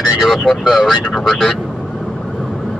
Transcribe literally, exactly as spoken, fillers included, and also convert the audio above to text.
Ambiguous. What's the reason for pursuit?